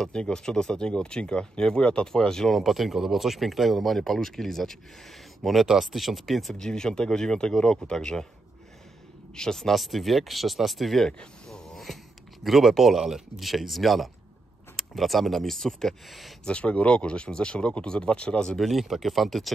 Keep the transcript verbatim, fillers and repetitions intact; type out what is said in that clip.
Ostatniego, z przedostatniego odcinka. Nie, wuja, ta twoja z zieloną patynką, to było coś pięknego, normalnie paluszki lizać. Moneta z tysiąc pięćset dziewięćdziesiątego dziewiątego roku, także szesnasty wiek, szesnasty wiek. Grube pole, ale dzisiaj zmiana. Wracamy na miejscówkę zeszłego roku. Żeśmy w zeszłym roku tu ze dwa, trzy razy byli. Takie fanty.